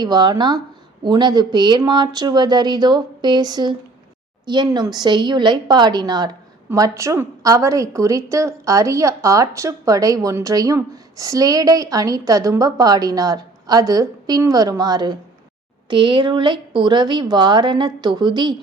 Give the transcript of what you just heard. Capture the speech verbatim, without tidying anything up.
வாணா உனது பேர் மாற்றுவ தரிதோ பேசு. என்னும் செய்யுளைப் பாடினார். மற்றும் அவரைக் குறித்து அரிய ஆற்றுப்படை ஒன்றையும் சிலேடை அணி ததும்பப் பாடினார். அது பின்வருமாறு. தேருழைப் புரவி வாரணத் தொகுதி.